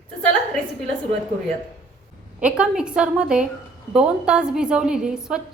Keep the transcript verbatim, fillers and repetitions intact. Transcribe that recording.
तर चला, रेसिपीला सुरुवात करूयात. एका मिक्सरमध्ये दोन तास भिजवलेली स्वच्छ.